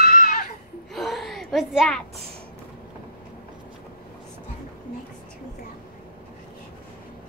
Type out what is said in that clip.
What's that? Stand next to that one.